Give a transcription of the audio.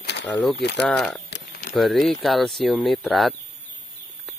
Lalu kita beri kalsium nitrat.